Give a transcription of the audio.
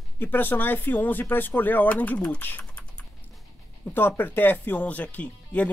E pressionar F11 para escolher a ordem de boot. Então apertei F11 aqui e ele